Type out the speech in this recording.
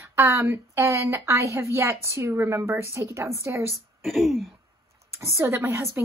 And I have yet to remember to take it downstairs so that my husband